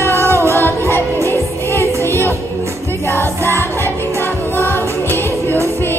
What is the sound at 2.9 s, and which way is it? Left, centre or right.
Music, left.